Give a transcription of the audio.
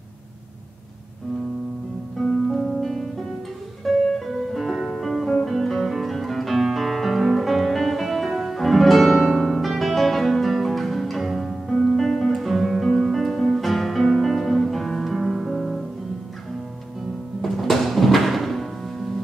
(no speech)